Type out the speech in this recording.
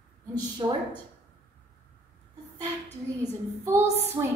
In short, the factory is in full swing.